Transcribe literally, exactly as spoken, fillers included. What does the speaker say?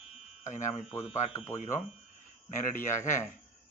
அதை நாம் இப்போது பார்க்க போகிறோம். நேரடியாக.